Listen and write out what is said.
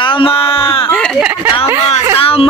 Tama. Tama, tama.